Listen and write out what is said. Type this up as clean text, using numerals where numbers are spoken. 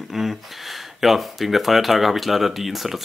Ja, wegen der Feiertage habe ich leider die Installation